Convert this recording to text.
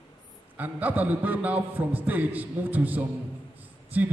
And that Alugbo now from stage moved to some TV.